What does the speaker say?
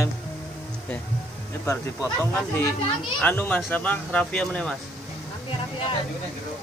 Oke. Ini baru dipotong kan di anu Mas, apa? Rafia meneh Mas. Rafia.